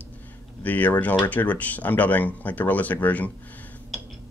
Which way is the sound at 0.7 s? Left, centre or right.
Left.